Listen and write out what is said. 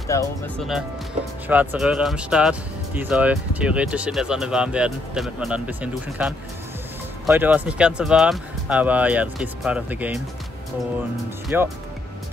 Da oben ist so eine schwarze Röhre am Start. Die soll theoretisch in der Sonne warm werden, damit man dann ein bisschen duschen kann. Heute war es nicht ganz so warm, aber ja, das ist part of the game. Und ja.